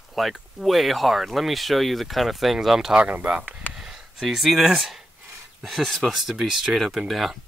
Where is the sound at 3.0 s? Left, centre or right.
Right.